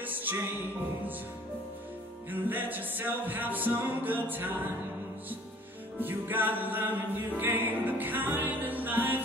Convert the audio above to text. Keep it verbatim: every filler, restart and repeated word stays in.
Chains and let yourself have some good times. You gotta learn a new game, the kind of life.